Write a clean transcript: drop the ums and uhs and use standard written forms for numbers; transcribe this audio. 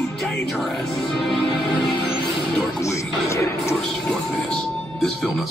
Dangerous! Darkwing, First Darkness. This film not.